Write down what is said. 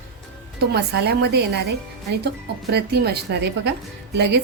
तो मसाल्यामध्ये येणार आहे आणि तो अप्रतिम असणार आहे. बघा, लगेच.